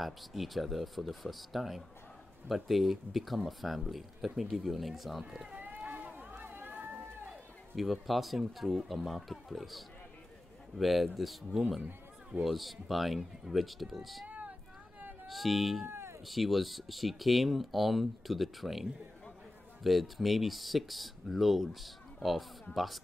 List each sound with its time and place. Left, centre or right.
0.0 s speech: centre
5.6 s run: right
7.7 s speech: centre
14.2 s a sound: right
15.2 s speech: centre
15.9 s cat: right
16.3 s speech: centre